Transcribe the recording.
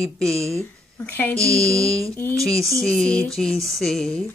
B, Okay, E, G, C, G, C.